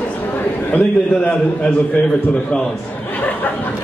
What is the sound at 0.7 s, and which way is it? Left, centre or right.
Speech, left.